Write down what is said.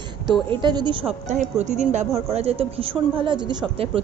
তো এটা যদি সপ্তাহে প্রতিদিন ব্যবহার করা যায় তো ভীষণ ভালো, আর যদি সপ্তাহে